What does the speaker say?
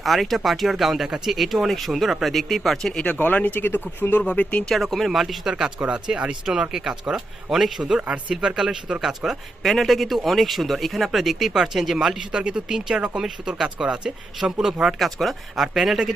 আরেকটা party wear gown দেখাচ্ছি, এটা অনেক সুন্দর, আপনারা দেখতেই পারছেন। এটা গলার নিচে কিন্তু খুব সুন্দরভাবে 3-4 রকমের মাল্টি সুতার কাজ করা আছে আর স্টোন ওয়ার্কের কাজ করা, অনেক সুন্দর। আর সিলভার কালার সুতোর কাজ করা, প্যানেলটা কিন্তু অনেক সুন্দর। এখানে আপনারা দেখতেই পারছেন যে মাল্টি সুতার কিন্তু 3-4 রকমের সুতোর কাজ করা আছে, সম্পূর্ণ ভরাট কাজ করা। আর প্যানেলটা কিন্তু